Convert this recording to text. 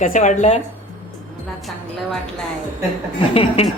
कसं वाटलं? मला चांगलं वाटलं आहे.